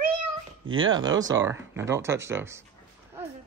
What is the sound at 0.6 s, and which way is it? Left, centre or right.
Speech, right.